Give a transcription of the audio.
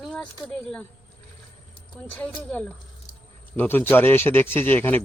আজকে দেখলাম কোন সাইডে গেল। নতুন চরে এসে দেখছি যে এখানে।